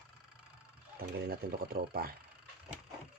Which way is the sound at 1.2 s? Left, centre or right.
Right.